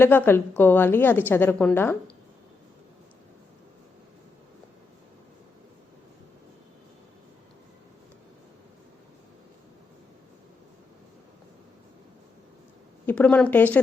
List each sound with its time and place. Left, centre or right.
0.0 s a woman's voice: centre
13.1 s a woman's voice: centre